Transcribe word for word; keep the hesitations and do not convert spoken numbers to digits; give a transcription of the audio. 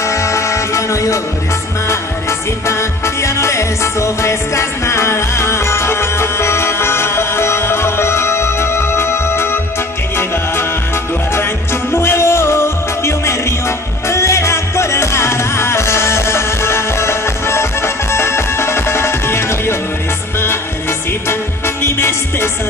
Ya no llores, madrecita, ya no les ofrezcas nada. Que llegando a Rancho Nuevo, yo me río de la colgada. Ya no llores, madrecita, ni me estés